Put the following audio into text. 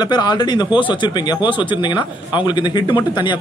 சில பேர் ஆல்ரெடி இந்த ஹோஸ் வச்சிருப்பீங்க. ஹோஸ் வச்சிருந்தீங்கன்னா அவங்களுக்கு இந்த ஹெட் மட்டும் தனியாக.